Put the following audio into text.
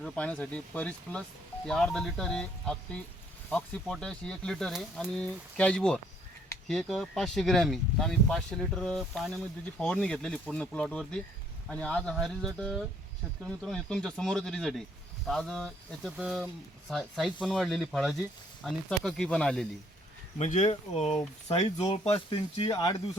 पाण्यासाठी परिस प्लस हे अर्धा लिटर आहे, ऑक्सी पोटॅश 1 litre आहे आणि कॅशबोर ही एक 500 ग्रॅम आहे. तर आम्ही 500 लिटर पाण्यामध्ये त्याची फवारणी घेतलेली पूर्ण प्लॉटवरती आणि आज हा रिझल्ट शेतकरी मित्रांनो, हे तुमच्या समोरच रिझल्ट आहे. तर आज याच्यात साईज पण वाढलेली फळाची आणि चकाकी पण आलेली. म्हणजे साईज जवळपास त्यांची 8 दिवसात.